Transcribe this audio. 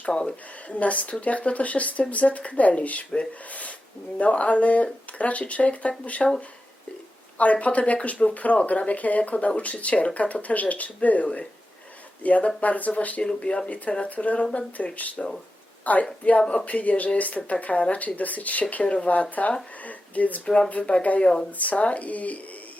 Szkoły. Na studiach no to się z tym zetknęliśmy. No ale raczej człowiek tak musiał. Ale potem jak już był program, jak ja jako nauczycielka, to te rzeczy były. Ja bardzo właśnie lubiłam literaturę romantyczną. A miałam opinię, że jestem taka raczej dosyć siekierowata, więc byłam wymagająca i